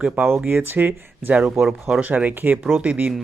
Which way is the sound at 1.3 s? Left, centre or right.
Right.